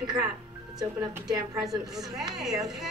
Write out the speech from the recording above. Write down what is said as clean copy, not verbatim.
Crap. Let's open up the damn presents. Okay.